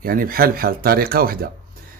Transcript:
يعني بحال بحال، طريقه واحدة.